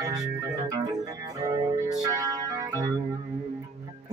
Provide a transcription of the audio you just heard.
You know where you're going to.